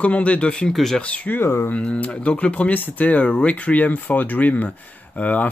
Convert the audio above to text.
Commandé deux films que j'ai reçus. Donc le premier c'était Requiem for a Dream, un